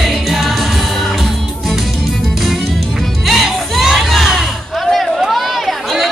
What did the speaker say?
Receba! Aleluia!